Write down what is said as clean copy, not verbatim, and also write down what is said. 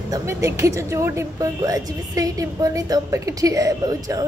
ତମେ ଦେଖିଛ ଯେଉଁ ଡିମ୍ପଲକୁ, ଆଜି ବି ସେଇ ଡିମ୍ପଲ ହିଁ ତମ ପାଖେ ଠିଆ ହେବାକୁ ଚାହୁଁଛି।